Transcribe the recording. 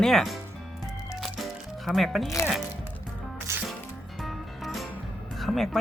เนี่ย คาแม็กปะเนี่ย คาแม็กปะ